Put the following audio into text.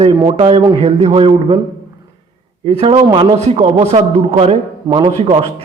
মোটা এবং হেলদি হয়ে উঠবেন। এছাড়াও মানসিক অবসাদ দূর করে, মানসিক অস্থির।